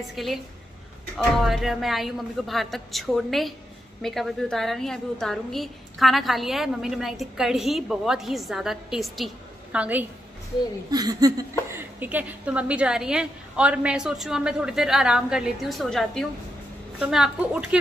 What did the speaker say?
इसके लिए। और मैं आई हूँ मम्मी को बाहर तक छोड़ने। मेकअप अभी उतारा नहीं, अभी उतारूंगी। खाना खा लिया है, मम्मी ने बनाई थी कढ़ी, बहुत ही ज़्यादा टेस्टी। कहाँ गई? ठीक है, तो मम्मी जा रही हैं और मैं सोच रही हूँ मैं थोड़ी देर आराम कर लेती हूँ, सो जाती हूँ। तो मैं आपको उठ के।